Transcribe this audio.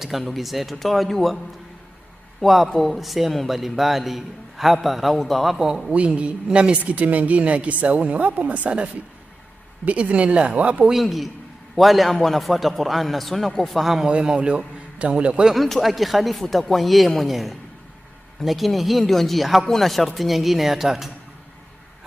Katika ndugu zetu twawajua, wapo sehemu mbalimbali, hapa Raudha wapo wingi, na misikiti mengine ya Kisauni wapo masalafi biidhnillah, wapo wingi wale ambao wanafuata Qur'an na Sunna kwa ufahamu wa wema uliotangulia. Kwa hiyo mtu akikhalifu takuwa yeye mwenyewe, lakini hii ndio njia, hakuna sharti nyingine ya tatu.